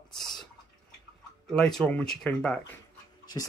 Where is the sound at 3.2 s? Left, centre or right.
Centre.